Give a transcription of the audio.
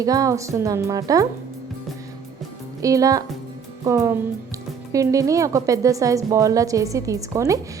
వస్తుందన్నమాట. ఇలా పిండిని ఒక పెద్ద సైజ్ బౌల్లా చేసి తీసుకొని.